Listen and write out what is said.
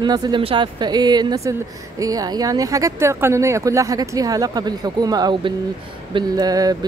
الناس اللي مش عارفه إيه، الناس اللي يعني حاجات قانونية، كلها حاجات ليها علاقة بالحكومة أو.